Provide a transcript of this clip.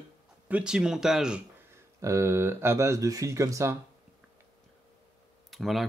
Petit montage à base de fils comme ça. Voilà,